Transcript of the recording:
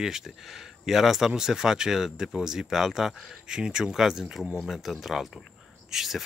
Iar asta nu se face de pe o zi pe alta și în niciun caz dintr-un moment într-altul, ci se